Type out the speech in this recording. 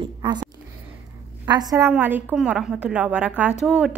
አሰላሙ አሌይኩም ወረህመቱላሂ ወበረካቱ።